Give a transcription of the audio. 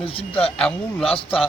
মেশিনটা এমন রাস্তা।